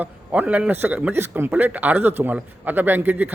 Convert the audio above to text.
ऑनलाईनला सगळं म्हणजे कंप्लेंट अर्ज तुम्हाला आता बँकेची.